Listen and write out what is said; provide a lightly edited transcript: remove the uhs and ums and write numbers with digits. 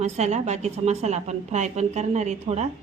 मसाला. बाकीचा मसाला आपण फ्राय पण करणार आहे थोडा.